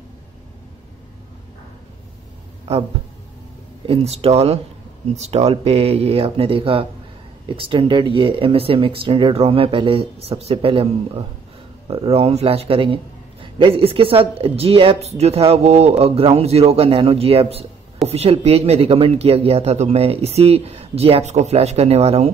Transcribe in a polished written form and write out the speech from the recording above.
अब इंस्टॉल पे ये आपने देखा एक्सटेंडेड, ये MSM extended ROM है। सबसे पहले हम रोम फ्लैश करेंगे। गाइस इसके साथ जी एप्स जो था वो ग्राउंड जीरो का nano G apps official page में रिकमेंड किया गया था, तो मैं इसी जी एप्स को फ्लैश करने वाला हूँ।